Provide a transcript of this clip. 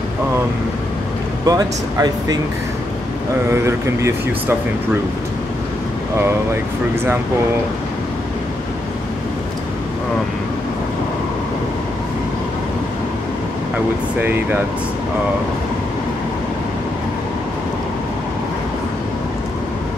But I think there can be a few stuff improved. Like, for example, I would say that